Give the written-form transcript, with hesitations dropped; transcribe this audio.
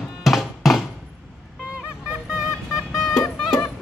(no speech)